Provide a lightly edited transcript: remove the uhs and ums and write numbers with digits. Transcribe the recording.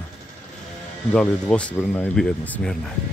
Da li je dvosmjerna ili jednosmjerna.